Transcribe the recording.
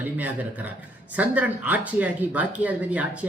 வலிமையாக இருக்கிறார். சந்திரன் ஆட்சியாகி பாக்கியாதிபதி ஆட்சி.